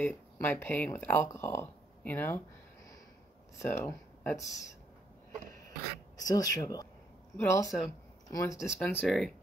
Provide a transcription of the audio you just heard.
My pain with alcohol, you know? So that's still a struggle. But also, I went to dispensary.